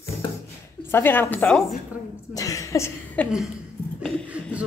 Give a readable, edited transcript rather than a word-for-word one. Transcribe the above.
صافي غنقطعو.